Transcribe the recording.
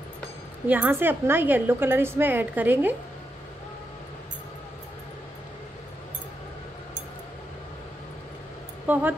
यहाँ से अपना येलो कलर इसमें ऐड करेंगे। बहुत